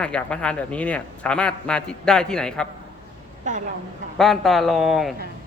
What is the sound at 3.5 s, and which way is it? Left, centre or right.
Speech, right.